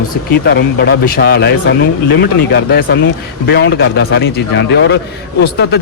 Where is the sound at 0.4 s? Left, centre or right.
Left.